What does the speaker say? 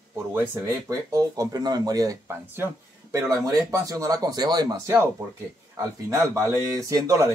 Por USB, pues, o compre una memoria de expansión. Pero la memoria de expansión no la aconsejo demasiado porque al final vale $100.